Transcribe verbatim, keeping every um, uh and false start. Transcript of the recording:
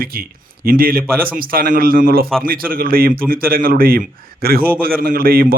ഒരുക്കി. ഇന്ത്യയിലെ പല സംസ്ഥാനങ്ങളിൽ നിന്നുള്ള ഫർണിച്ചറുകളുടെയും തുണിത്തരങ്ങളുടെയും ഗൃഹോപകരണങ്ങളുടെയും.